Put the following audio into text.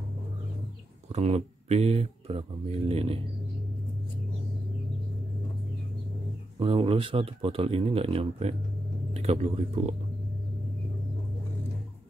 Kurang lebih berapa mili nih? Kurang lebih satu botol ini nggak nyampe 30.000 kok.